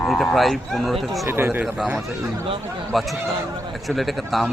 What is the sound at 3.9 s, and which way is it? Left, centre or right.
Speech, centre.